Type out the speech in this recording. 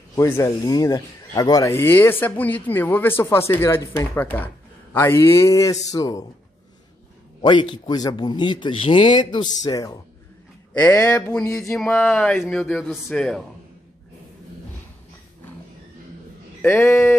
Coisa linda. Agora, esse é bonito mesmo. Vou ver se eu faço ele virar de frente pra cá. Aí, isso. Olha que coisa bonita, gente do céu. É bonito demais, meu Deus do céu.